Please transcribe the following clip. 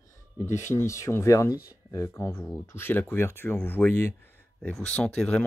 Une définition vernie, quand vous touchez la couverture, vous voyez et vous sentez vraiment.